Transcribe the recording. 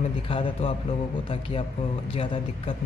मैं दिखा देता हूँ आप लोगों को ताकि आपको ज़्यादा दिक्कत।